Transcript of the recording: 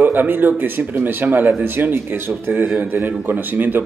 A mí lo que siempre me llama la atención, y que eso ustedes deben tener un conocimiento